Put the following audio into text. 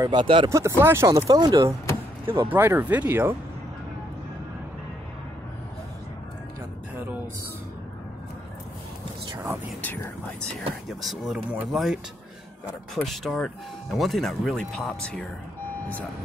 Sorry about that. I put the flash on the phone to give a brighter video. Got the pedals. Let's turn on the interior lights here. Give us a little more light. Got our push start. And one thing that really pops here is that